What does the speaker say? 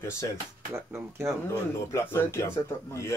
Yourself. Platinum Camp. Don't know Platinum Camp. Set up, man. Yeah.